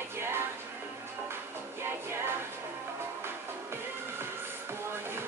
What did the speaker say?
Yeah. In this war you.